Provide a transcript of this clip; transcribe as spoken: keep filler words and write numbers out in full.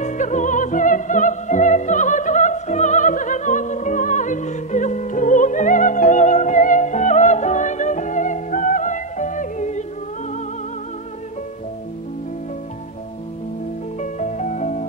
Grasen am Neckar, ganz Grasen am Rhein, wirst du mir nur immer dein Ringlein hinein.